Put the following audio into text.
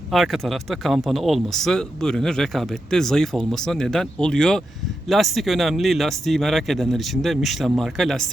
Arka tarafta kampanı olması bu ürünün rekabette zayıf olmasına neden oluyor. Lastik önemli. Lastiği merak edenler için de Michelin marka lastik.